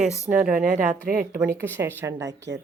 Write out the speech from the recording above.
ടേസ്റ്റിന് രാത്രി 8 മണിക്ക് ശേഷം ഉണ്ടാക്കിയത്.